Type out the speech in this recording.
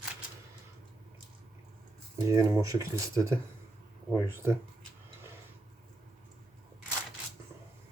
Yeğenim o şekilde istedi. O yüzden.